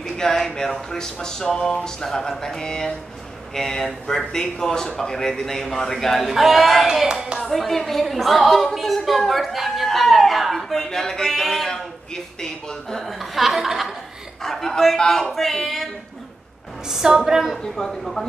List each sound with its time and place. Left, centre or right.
0.2 s speech: centre
6.3 s speech: centre
7.1 s speech: right
7.3 s speech: centre
8.7 s a sound: centre
13.0 s chuckle: centre
14.4 s speech: centre
16.8 s a woman's voice: centre